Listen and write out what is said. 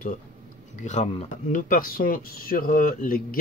grammes. Nous passons sur les